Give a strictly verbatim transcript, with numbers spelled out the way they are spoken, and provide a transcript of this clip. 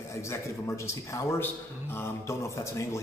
Executive emergency powers. Mm-hmm. Um, don't know if that's an angle.